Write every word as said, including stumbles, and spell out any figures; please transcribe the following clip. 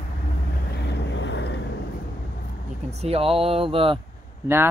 You can see all the